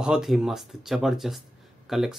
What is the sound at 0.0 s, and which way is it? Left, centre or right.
Speech, centre.